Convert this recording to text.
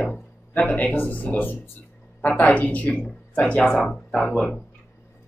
那个 x 是个数字，它带进去，再加上单位。